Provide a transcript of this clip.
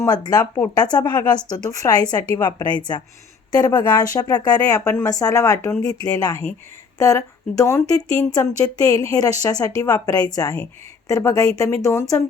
मधला पोटाचा भाग असतो तो फ्रायसाठी वापरायचा. तर बघा, अशा प्रकारे आपण मसाला वाटून घेतलेला आहे. तर 2 ते 3 चमचे तेल हे रश्श्यासाठी वापरायचं आहे. तर बघा, इथं मी 2 चमचे.